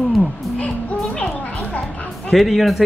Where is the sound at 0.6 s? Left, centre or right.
Left.